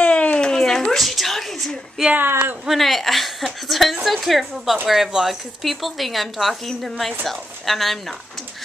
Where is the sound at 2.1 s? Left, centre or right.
Right.